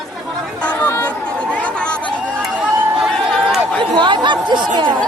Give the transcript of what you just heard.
ভয় পাচ্ছিস কেন?